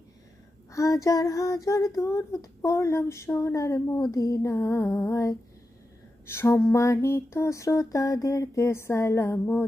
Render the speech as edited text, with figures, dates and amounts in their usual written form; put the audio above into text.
হাজার হাজার দরুদ পড়লাম সোনার মদিনায়। সম্মানিত শ্রোতাদেরকে সালাম।